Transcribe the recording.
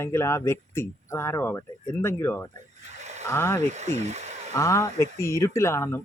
അല്ലെങ്കിൽ ആ വ്യക്തി, അതാരോ ആവട്ടെ, എന്തെങ്കിലും ആവട്ടെ, ആ വ്യക്തി ഇരുട്ടിലാണെന്നും.